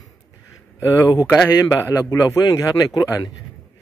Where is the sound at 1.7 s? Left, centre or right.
Left.